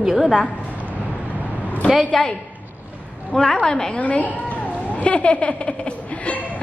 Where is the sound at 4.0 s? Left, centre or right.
Left.